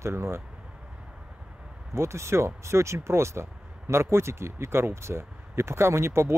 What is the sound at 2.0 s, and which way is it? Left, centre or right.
Speech, right.